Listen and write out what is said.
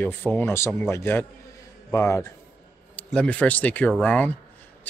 Your phone or something like that. But let me first take you around.